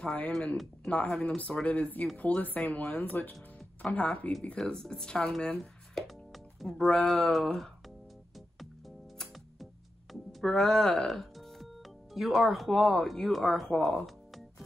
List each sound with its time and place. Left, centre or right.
0.0 s speech: left
4.6 s speech: centre
5.6 s music: centre
6.9 s speech: centre
8.4 s music: centre
10.4 s speech: centre
13.8 s music: centre